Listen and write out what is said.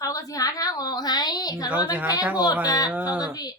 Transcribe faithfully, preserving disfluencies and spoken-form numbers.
เขาก็สิหาทางออกให้ อืม คันว่ามันแพงโพดก็เขาก็สิ